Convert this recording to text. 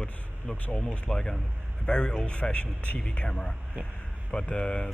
It looks almost like a very old-fashioned TV camera. Yeah. But